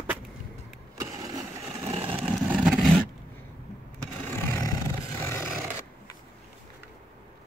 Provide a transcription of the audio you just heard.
(no speech)